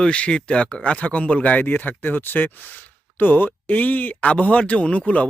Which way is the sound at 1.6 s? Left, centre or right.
Left.